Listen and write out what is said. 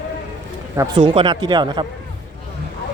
ครับสูงกว่านัดที่แล้วนะครับ